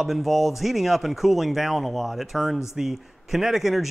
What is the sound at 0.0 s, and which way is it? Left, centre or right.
Speech, centre.